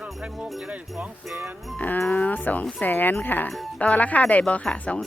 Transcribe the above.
น้องไข่มุกจะได้200,000 200,000ค่ะ ต่อราคาได้บ่ค่ะสอง